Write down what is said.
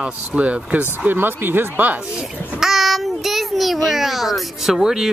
House live? Because it must be his bus. Disney World. So where do you